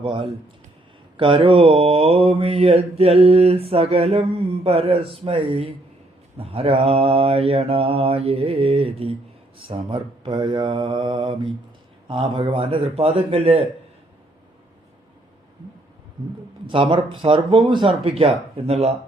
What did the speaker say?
കരോമി യദ്യൽ സകലം പരസ്മൈ നാരായണായേതി സമർപ്പയാമി. ആ ഭഗവാന്റെ തൃപ്പാദങ്കല്ലേ സർവവും സമർപ്പിക്കുക എന്നുള്ള.